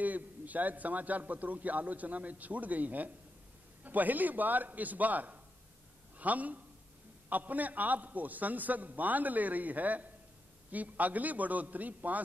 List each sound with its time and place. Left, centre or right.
0.0 s a man's voice: right